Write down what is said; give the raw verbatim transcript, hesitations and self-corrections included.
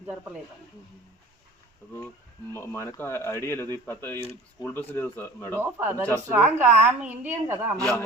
జరపలేదని. అప్పుడు మ- మనకు ఐడియా లేదు, ఈ పెద్ద ఈ స్కూల్ బస్సు లేదు sir madam. No father, it's wrong. I'm Indian కదా.